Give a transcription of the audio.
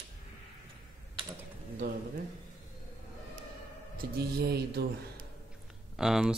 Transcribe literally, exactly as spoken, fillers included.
Отак. Добре. Тоді я йду. Um,